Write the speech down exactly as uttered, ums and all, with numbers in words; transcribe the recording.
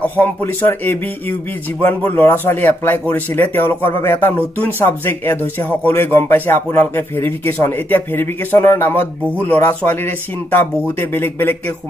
অসম পুলিচৰ A B, U B যিমানবোৰ ল'ৰা ছোৱালী এপ্লাই কৰিছিলে, তেওঁলোকৰ বাবে এটা নতুন ছাবজেক্ট এড হৈছে, সকলোৱে গম পাইছে আপোনালোকে, ভেৰিফিকেশ্যন। এতিয়া ভেৰিফিকেশ্যনৰ নামত বহু ল'ৰা ছোৱালীৰে চিন্তা, বহুতে বেলেগ বেলেগকে।